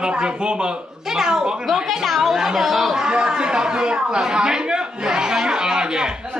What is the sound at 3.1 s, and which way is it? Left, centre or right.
Speech, right.